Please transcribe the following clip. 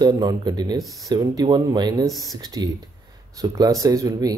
Are non-continuous. 71 minus 68. So class size will be